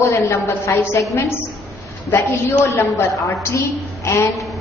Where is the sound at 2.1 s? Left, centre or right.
Left.